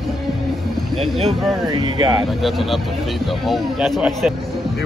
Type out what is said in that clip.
That new burger you got. I think that's enough to feed the whole. That's what I said.